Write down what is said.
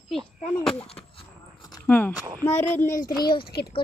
ಇಷ್ಟಾನೇ ಇಲ್ಲ. ಮರದ ಮೇಲೆ 3 ಅವರ್ಸ್ ಕಿತ್ಕೊಂಡು.